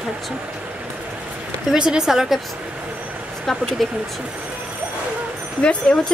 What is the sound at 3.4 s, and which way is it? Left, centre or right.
Speech, centre.